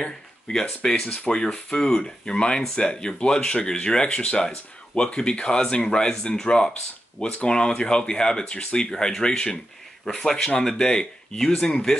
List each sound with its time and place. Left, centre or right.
0.0 s speech: centre
1.0 s speech: left
1.3 s speech: centre